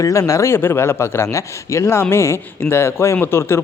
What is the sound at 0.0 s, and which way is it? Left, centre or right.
Speech, left.